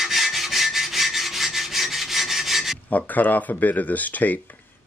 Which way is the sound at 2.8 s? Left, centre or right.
Left.